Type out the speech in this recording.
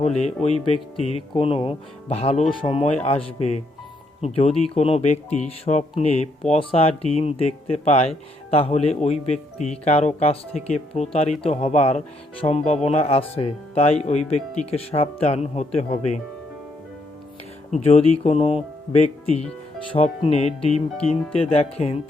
তাহলে ওই ব্যক্তির কোনো ভালো সময় আসবে। যদি কোনো ব্যক্তি স্বপ্নে পচা ডিম দেখতে পায়, তাহলে ওই ব্যক্তি কারো কাছ থেকে প্রতারিত হবার সম্ভাবনা আছে, তাই ওই ব্যক্তিকে সাবধান হতে হবে। যদি কোনো ব্যক্তি স্বপ্নে ডিম কিনতে দেখেন,